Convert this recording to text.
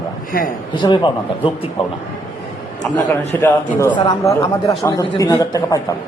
হ্যাঁ। হিসাবে পাওনা, যৌক্তিক পাওনা। আপনার কারণে সেটা কিন্তু স্যার, আমাদের আসলে 3,000 টাকা পাইতাম।